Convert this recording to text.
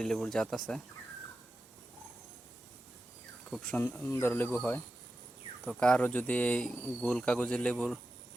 লেবুর জাত আছে, খুব সুন্দর লেবু হয়। তো কারো যদি এই গোল কাগজের লেবুর।